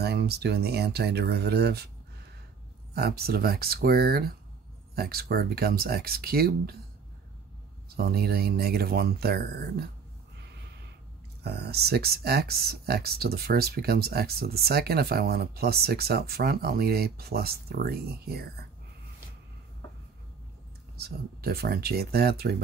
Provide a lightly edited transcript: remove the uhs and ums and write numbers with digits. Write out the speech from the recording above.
Times doing the antiderivative, opposite of x squared. X squared becomes x cubed. So I'll need a negative 1/3. 6x, x to the first becomes x to the second. If I want a plus 6 out front, I'll need a plus 3 here. So differentiate that, 3